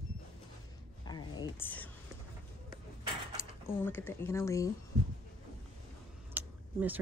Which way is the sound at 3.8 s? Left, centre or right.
Centre.